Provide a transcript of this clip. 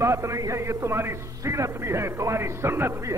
बात नहीं है, ये तुम्हारी सीरत भी है, तुम्हारी सुन्नत भी है।